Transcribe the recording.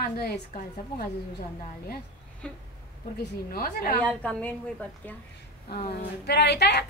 Ando descalza, póngase sus sandalias. Porque si no, se le va. Allá al camino fui patear. Ah, pero ahorita ya.